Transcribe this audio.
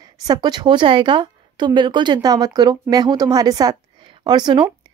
सब कुछ हो जाएगा, तुम बिल्कुल चिंता मत करो, मैं हूँ तुम्हारे साथ। और सुनो।